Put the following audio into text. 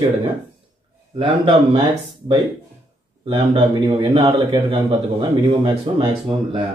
எடுங்க. Lambda max by lambda minimum என்ன ஆர்டரில் கேட்டிருக்காங்கன்னு பார்த்துக்கோங்க. Minimum maximum, maximum.